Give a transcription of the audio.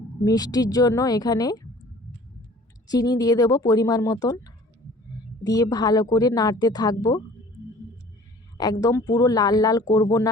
মিষ্টির জন্য এখানে চিনি দিয়ে দেবো পরিমাণ মতন, দিয়ে ভালো করে নাড়তে থাকবো। একদম পুরো লাল লাল করব না।